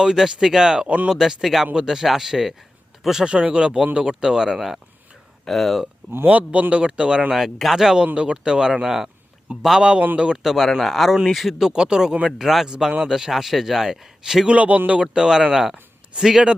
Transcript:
ওই দেশ থেকে অন্য দেশ থেকে আমগো দেশে আসে, প্রশাসন এগুলো বন্ধ করতে পারে না, মদ বন্ধ করতে পারে না, গাঁজা বন্ধ করতে পারে না, বাবা বন্ধ করতে পারে না, আরও নিষিদ্ধ কত রকমের ড্রাগস বাংলাদেশে আসে যায় সেগুলো বন্ধ করতে পারে না, সিগারেটের।